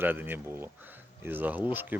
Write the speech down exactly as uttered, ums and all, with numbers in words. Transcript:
Всередині було. І заглушки.